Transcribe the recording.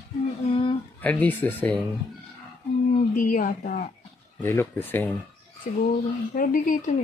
Are these the same? Hindi yata. They look the same. Siguro. Pero bigay ito ni.